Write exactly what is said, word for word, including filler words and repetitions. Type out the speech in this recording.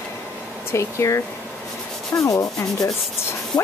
Take your towel and just wipe.